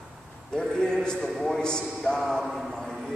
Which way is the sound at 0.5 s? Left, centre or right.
Centre.